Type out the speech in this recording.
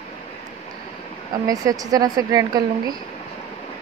अब मैं इसे अच्छी तरह से ग्राइंड कर लूँगी।